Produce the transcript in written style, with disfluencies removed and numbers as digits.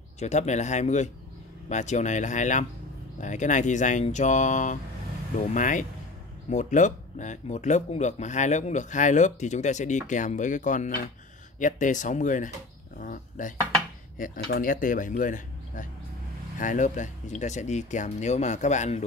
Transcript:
Chiều thấp này là 20 và chiều này là 25. Đấy, cái này thì dành cho đổ mái một lớp. Đấy, một lớp cũng được mà hai lớp cũng được. Hai lớp thì chúng ta sẽ đi kèm với cái con ST60 này. Đó, đây, con ST70 này. Đây, hai lớp đây thì chúng ta sẽ đi kèm nếu mà các bạn đổ.